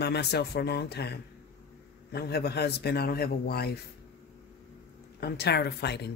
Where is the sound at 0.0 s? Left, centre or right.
Left.